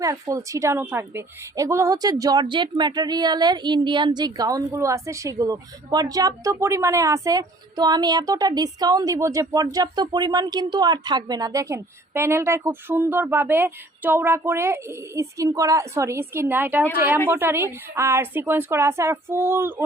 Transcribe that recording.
আর ফুল ছিটানো থাকবে। এগুলো হচ্ছে জর্জেট ম্যাটেরিয়ালের ইন্ডিয়ান যে গাউনগুলো আছে সেগুলো পর্যাপ্ত পরিমাণে আছে। তো আমি এতটা ডিসকাউন্ট দিব যে পর্যাপ্ত পরিমাণ কিন্তু আর থাকবে না। দেখেন প্যানেলটায় খুব সুন্দরভাবে চওড়া করে স্কিন করা, সরি স্কিন না, এটা হচ্ছে এমব্রয়ডারি আর সিকোয়েন্স করা আছে। আর ফুল।